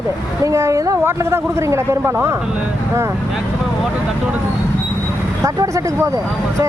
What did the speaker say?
நீங்கள் ஏதோ ஹோட்டலுக்கு தான் கொடுக்குறீங்களா பெரும்பாலும்? ஆ. Maximum hotel தட்டோட. தட்டுவடை செட்டுக்கு போகுது. சரி.